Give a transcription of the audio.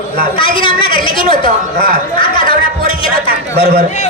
लाल. काय दिन आमना घरी लगीन होतं. हा. आका गावना पोरं गेलो होता. बरोबर.